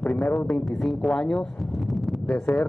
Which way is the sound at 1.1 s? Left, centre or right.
Centre.